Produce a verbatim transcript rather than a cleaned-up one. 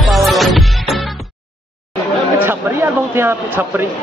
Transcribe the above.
छपरी यार बहुत है यहाँ पे, छपरी।